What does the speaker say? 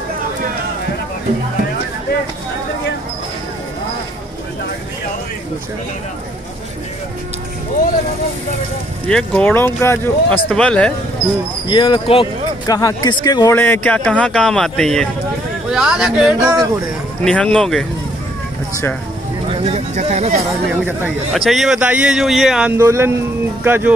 ये घोड़ों का जो अस्तबल है, ये मतलब कहाँ किसके घोड़े हैं, क्या कहाँ काम आते हैं ये? निहंगों के घोड़े हैं। निहंगों के। अच्छा। जत्था है ना सारा, निहंग जत्था ही है। अच्छा, ये बताइए जो ये आंदोलन का जो